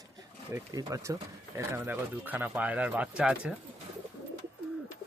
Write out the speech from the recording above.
দেখতেই পাচ্ছ, এখানে দেখো দুখানা পায়রার বাচ্চা আছে।